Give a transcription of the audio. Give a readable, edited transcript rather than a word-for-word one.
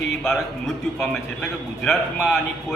એ બાળક મૃત્યુ પામે છે. એટલે કે ગુજરાતમાં આની કોઈ